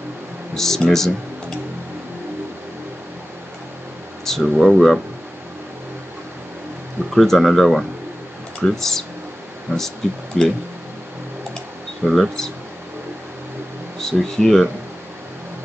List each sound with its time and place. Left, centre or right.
0.6 s speech: centre
4.2 s a sound: centre
4.6 s speech: centre
7.2 s speech: centre
12.1 s speech: centre
14.0 s speech: centre